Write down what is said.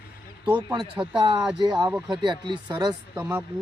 તો પણ છતાં આજે આ વખતે આટલી સરસ તમાકુ.